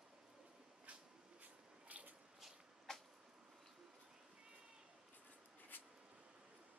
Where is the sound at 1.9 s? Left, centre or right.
Right.